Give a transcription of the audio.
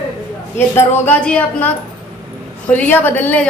ये दरोगा जी अपना हुलिया बदलने।